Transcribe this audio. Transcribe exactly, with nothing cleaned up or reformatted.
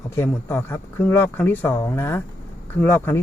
โอเค หมุนต่อครับ ครึ่งรอบครั้งที่สองนะ ครึ่งรอบครั้งที่